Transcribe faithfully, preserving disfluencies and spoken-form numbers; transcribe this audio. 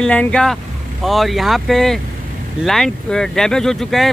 Line का, और यहाँ पे लाइन डैमेज हो चुका है।